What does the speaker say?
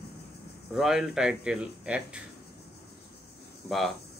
Royal title act বা।